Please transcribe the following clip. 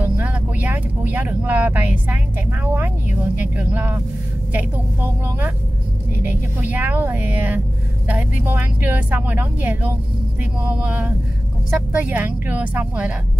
Á là cô giáo cho cô giáo đừng lo, tại sáng chảy máu quá nhiều, nhà trường lo chạy tuôn tuôn luôn á. Thì để cho cô giáo rồi đợi Timo ăn trưa xong rồi đón về luôn. Timo cũng sắp tới giờ ăn trưa xong rồi đó.